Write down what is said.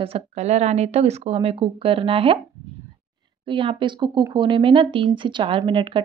सा कलर आने तक इसको हमें कुक करना है। तो यहाँ पे इसको कुक होने में ना 3 से 4 मिनट का